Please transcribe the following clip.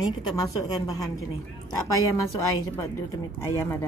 Ni kita masukkan bahan macam ni. Tak payah masuk air sebab dia tumis ayam ada.